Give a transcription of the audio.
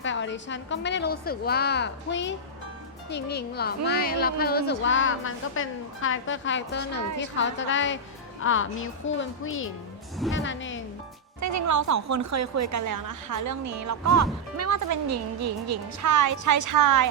ไปออดิชั่นก็ไม่ได้รู้สึกว่าหุย หญิงหญิงเหรอไม่เราแค่รู้สึกว่ามันก็เป็น character หนึ่งที่เขาจะได้ มีคู่เป็นผู้หญิงแค่นั้นเอง จริงๆ เราสองคนเคยคุยกันแล้วนะคะ เรื่องนี้แล้วก็ไม่ว่าจะเป็นหญิงหญิงหญิงชายชายชาย